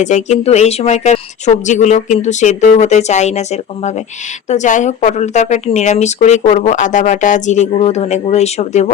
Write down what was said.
যায়, কিন্তু এই সময়কার সবজিগুলো কিন্তু সেদ্ধ হতে চাই না সেরকমভাবে। তো যাই হোক, পটল তরকারিটা নিরামিষ করেই করব। আদা বাটা, জিরে গুঁড়ো, ধনে গুঁড়ো এইসব দেবো।